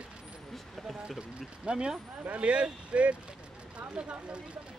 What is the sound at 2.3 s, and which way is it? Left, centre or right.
A man's voice, right.